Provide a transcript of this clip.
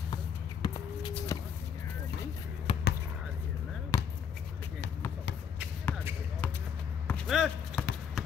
Not my game. For me? Get out of here, man. What game you talking about? Get out of here. Left.